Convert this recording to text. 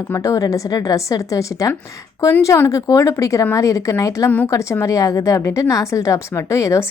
மட்டும் ஒரு 2 set dress எடுத்து வச்சுட்டேன். கொஞ்சம் அவனுக்கு கோல்டு பிடிக்கிற மாதிரி இருக்குது, நைட்டெல்லாம் மூக்கடிச்ச மாதிரி ஆகுது அப்படின்ட்டு நாசல் ட்ராப்ஸ் மட்டும் ஏதோ.